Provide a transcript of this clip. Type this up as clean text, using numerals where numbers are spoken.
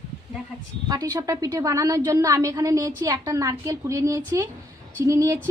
দেখাচ্ছি। পাটিসাপটা পিঠে বানানোর জন্য আমি এখানে নিয়েছি একটা নারকেল কুড়িয়ে নিয়েছি, চিনি নিয়েছি।